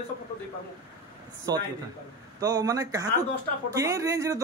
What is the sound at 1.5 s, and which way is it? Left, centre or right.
Speech, centre.